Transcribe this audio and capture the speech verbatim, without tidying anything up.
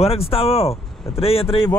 Bora, Gustavão. Entra aí, entra aí, bora.